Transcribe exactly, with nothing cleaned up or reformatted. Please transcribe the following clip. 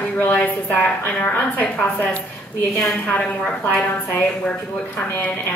We realized is that in our on-site process, we again had a more applied on-site where people would come in.